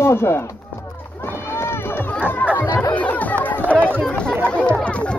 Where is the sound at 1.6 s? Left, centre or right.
Left.